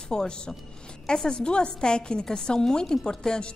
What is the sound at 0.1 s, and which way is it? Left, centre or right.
A woman's voice, left.